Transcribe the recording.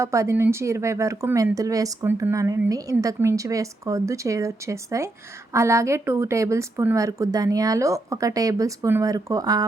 10 నుంచి 20 వరకు మెంతులు వేసుకుంటున్నానండి. ఇంతకు మించి వేసుకోవద్దు, చేదొచ్చేస్తాయి. అలాగే 2 టేబుల్ స్పూన్ వరకు ధనియాలు, 1 టేబుల్ స్పూన్ వరకు.